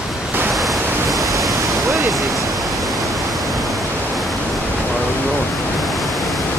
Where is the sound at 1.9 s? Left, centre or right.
Centre.